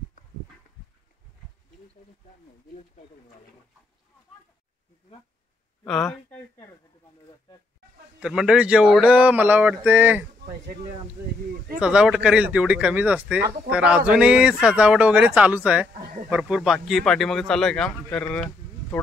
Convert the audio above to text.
तर मंडळी, जेवढं मला वाटते सजावट करेल तेवढी कमीच असते. तर अजूनही सजावट वगैरे चालूच आहे, भरपूर बाकी पाठीमागे चालू आहे काम. तर.